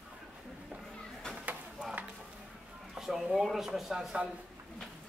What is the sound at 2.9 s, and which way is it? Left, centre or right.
Speech, centre.